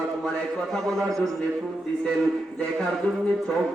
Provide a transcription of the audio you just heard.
তোমার এক কথা বলার জন্য ঠোঁট দিছেন, দেখার জন্য চোখ।